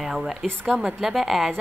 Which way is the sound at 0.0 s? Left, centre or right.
Centre.